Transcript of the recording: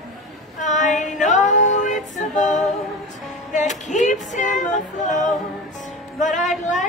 I know it's a boat that keeps him afloat, but I'd like.